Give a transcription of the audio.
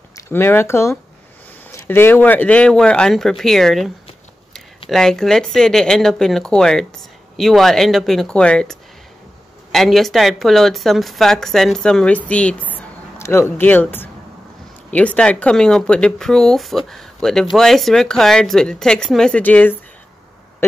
Miracle. They were unprepared. Like, let's say they end up in the court. You all end up in court. And you start pull out some facts and some receipts. Look, guilt. You start coming up with the proof, with the voice records, with the text messages.